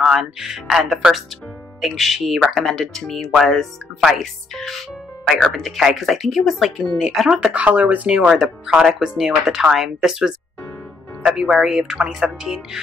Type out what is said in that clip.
On, and the first thing she recommended to me was Vice by Urban Decay, because I think it was like new. I don't know if the color was new or the product was new at the time. This was February of 2017.